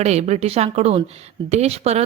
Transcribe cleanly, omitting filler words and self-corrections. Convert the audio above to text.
ब्रिटिशांकडून देश परत.